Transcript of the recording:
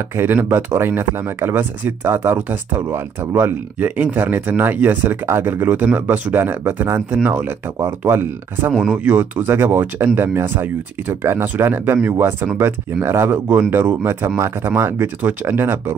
አካሄድን በጦረኝነት ለመቀልበስ ሲጣጣሩ ተስተውለዋል ተብሏል። የኢንተርኔትና የስልክ አገልግሎትም በሱዳን በትናንትናው ዕለት ተቋርጧል። ከሰሞኑ የወጡ ዘገባዎች እንደሚያሳዩት ኢትዮጵያና ሱዳን በሚዋሰኑበት የምዕራብ ጎንደሩ መተማ ከተማ ግጭቶች እንደነበሩ